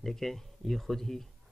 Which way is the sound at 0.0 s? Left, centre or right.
Centre.